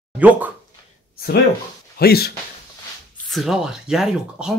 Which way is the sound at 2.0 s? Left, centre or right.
Left.